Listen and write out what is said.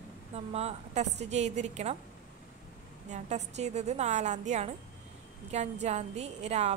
നമ്മ ടെസ്റ്റ് ചെയ്തിരിക്കണം. ഞാൻ ടെസ്റ്റ് ചെയ്തത് 4-ാം തീയതിയാണ്. എനിക്ക് 5-ാം തീയതി രാവിലെ.